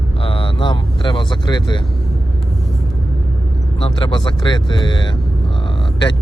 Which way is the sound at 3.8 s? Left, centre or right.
Centre.